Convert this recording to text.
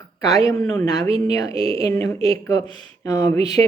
કાયમનું નાવીન્ય એ એનું એક વિશેષ.